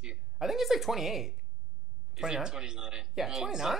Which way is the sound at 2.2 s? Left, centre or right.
Centre.